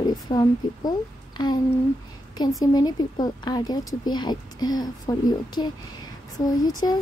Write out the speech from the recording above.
From people, and you can see many people are there to be hide for you. Okay, so you just.